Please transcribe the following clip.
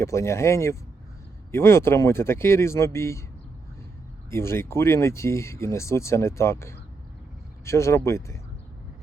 Щеплення генів, і ви отримуєте такий різнобій, і вже й курі не ті, і несуться не так. Що ж робити?